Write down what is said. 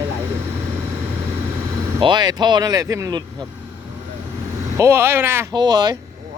ไหลดิ โอ้ยท่อนั่นแหละที่มันหลุดครับ โอ้เฮ้ยนะโอ้เฮ้ย